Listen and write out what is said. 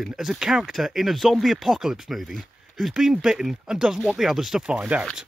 As a character in a zombie apocalypse movie who's been bitten and doesn't want the others to find out.